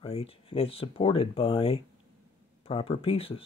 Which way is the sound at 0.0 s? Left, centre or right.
Centre.